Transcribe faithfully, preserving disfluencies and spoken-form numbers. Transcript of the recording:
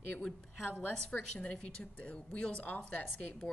It would have less friction than if you took the wheels off that skateboard.